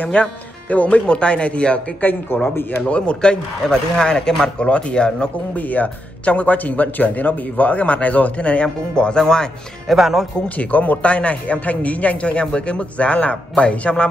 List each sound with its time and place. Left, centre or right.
0.0 s a man's voice: left
2.0 s speech: left
2.8 s a man's voice: left
5.6 s a man's voice: left; by 9.5 s centre
9.8 s speech: centre
10.6 s a man's voice: left